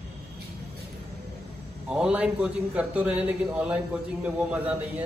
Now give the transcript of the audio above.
Online coaching कर तो रहे हैं, लेकिन ऑनलाइन कोचिंग में वो मज़ा नहीं है।